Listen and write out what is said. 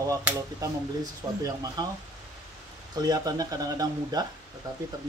Bahwa kalau kita membeli sesuatu yang mahal, kelihatannya kadang-kadang mudah, tetapi ternyata.